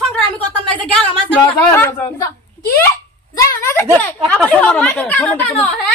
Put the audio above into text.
সংসার আমি করতাম না, এই যে গেলাম আজকে। না, যায় না, যায় না। কি যাও না দেখি। একটা সমান আমাকে, সমান। হ্যাঁ।